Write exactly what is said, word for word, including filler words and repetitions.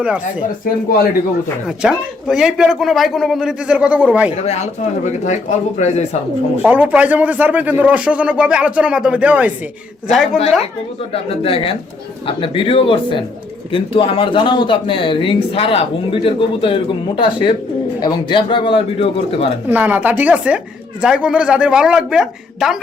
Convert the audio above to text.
চলে আসছে। একবারে সেম কোয়ালিটি কবুতর। আচ্ছা, তো এই পেয়ারে কোনো ভাই কোনো বন্ধু নিতে চাইলে কত করবো ভাই? এটা ভাই আলোচনা সাপেক্ষে থাক, অল্প প্রাইসে ছাড়বো, সমস্যা। অল্প প্রাইসের মধ্যে ছাড়বেন, কিন্তু রহস্যজনক ভাবে আলোচনার মাধ্যমে দেওয়া হয়েছে। যাই হোক বন্ধুরা, এই কবুতরটা আপনি দেখেন, আপনি ভিডিও করছেন, কিন্তু আমার জানা মতো আপনি রিং ছাড়া হোম বিটের কবুতর এরকম মোটা শেপ এবং জেব্রা গলার ভিডিও করতে পারেন। না না, তা ঠিক আছে। যাই হোক বন্ধুরা, যাদের ভালো লাগবে দামটা।